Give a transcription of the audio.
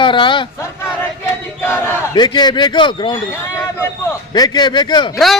ಬೇಕೇ ಬೇಕು ಗ್ರೌಂಡ್, ಬೇಕೇ ಬೇಕು.